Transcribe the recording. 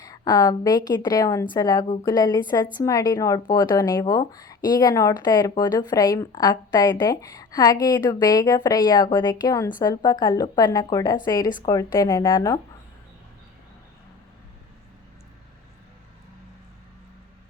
ಬೇಕಿದ್ದರೆ ಒಂದು ಸಲ ಗೂಗಲಲ್ಲಿ ಸರ್ಚ್ ಮಾಡಿ ನೋಡ್ಬೋದು ನೀವು. ಈಗ ನೋಡ್ತಾ ಇರ್ಬೋದು ಫ್ರೈ ಆಗ್ತಾ ಇದೆ. ಹಾಗೆ ಇದು ಬೇಗ ಫ್ರೈ ಆಗೋದಕ್ಕೆ ಒಂದು ಸ್ವಲ್ಪ ಕಲ್ಲುಪ್ಪನ್ನು ಕೂಡ ಸೇರಿಸ್ಕೊಳ್ತೇನೆ ನಾನು.